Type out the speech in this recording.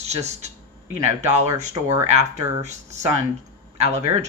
Just, you know, dollar store after sun aloe vera.